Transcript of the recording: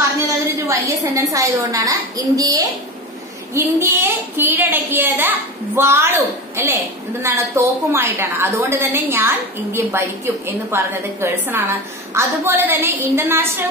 പറഞ്ഞത് അതൊരു വലിയ സെന്റൻസ് ആയതുകൊണ്ടാണ്. ഇന്ത്യയെ കീഴടക്കിയത് വാളും അല്ലെ, എന്താണ് തോക്കുമായിട്ടാണ്. അതുകൊണ്ട് തന്നെ ഞാൻ ഇന്ത്യയെ ഭരിക്കും എന്ന് പറഞ്ഞത് കേഴ്സൺ ആണ്. അതുപോലെ തന്നെ ഇന്റർനാഷണൽ